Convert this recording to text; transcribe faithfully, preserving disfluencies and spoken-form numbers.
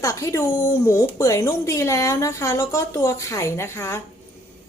ตักให้ดูหมูเปื่อยนุ่มดีแล้วนะคะ แล้วก็ตัวไข่นะคะ